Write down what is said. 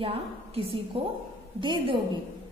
या किसी को दे दोगे।